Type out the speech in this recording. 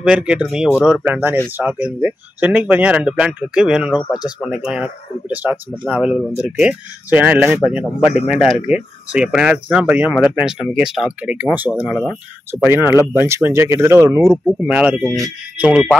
பேர் கேட்டிருந்தீங்க, ஒரு ஒரு பிளான் தான் நேற்று ஸ்டாக் இருந்தது. ஸோ இன்றைக்கி பார்த்தீங்கன்னா 2 பிளான்ட் இருக்குது. வேணுன்றவங்க பர்ச்சேஸ் பண்ணிக்கலாம். எனக்கு குறிப்பிட்ட ஸ்டாக்ஸ் மட்டும் தான் அவைலபிள் வந்திருக்கு. ஸோ ஏன்னா எல்லாமே பார்த்தீங்கன்னா ரொம்ப டிமாண்டாக இருக்குது. ஸோ எப்போ நேரத்துக்கு தான் பார்த்தீங்கன்னா மதர் பிளான்ட்ஸ் நமக்கே ஸ்டாக் கிடைக்கும். ஸோ அதனால தான். ஸோ பார்த்தீங்கன்னா நல்லா பஞ்ச் பஞ்சாக கிட்டத்தட்ட ஒரு 100 பூக்கு மேலே இருக்குங்க. ஸோ உங்களுக்கு.